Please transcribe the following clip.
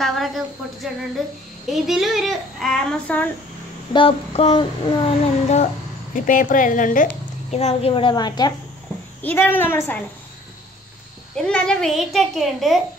കവറൊക്കെ പൊട്ടിച്ചിട്ടുണ്ട്. ഇതിലൊരു Amazon.com എന്ന് പറഞ്ഞ എന്തോ ഒരു പേപ്പർ വരുന്നുണ്ട്. ഇത് നമുക്കിവിടെ മാറ്റാം. ഇതാണ് നമ്മുടെ സാധനം. ഇത് നല്ല വെയിറ്റ് ഒക്കെ ഉണ്ട്.